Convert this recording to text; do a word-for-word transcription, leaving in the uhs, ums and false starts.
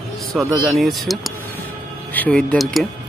শ্রদ্ধা জানিয়েছে শহীদদেরকে।